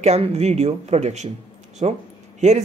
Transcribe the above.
Webcam video projection. So here is